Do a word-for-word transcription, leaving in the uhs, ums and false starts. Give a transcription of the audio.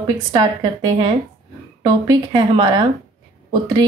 Topic start करते हैं। Topic है हमारा उत्तरी।